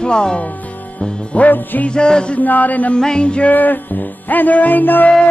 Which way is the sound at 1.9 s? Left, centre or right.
Left.